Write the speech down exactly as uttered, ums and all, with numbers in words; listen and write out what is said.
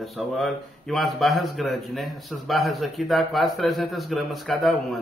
Pessoal, olha, e umas barras grandes, né? Essas barras aqui dá quase trezentas gramas cada uma.